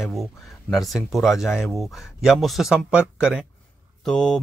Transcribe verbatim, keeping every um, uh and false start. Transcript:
वो नरसिंहपुर आ जाएं वो, या मुझसे संपर्क करें तो।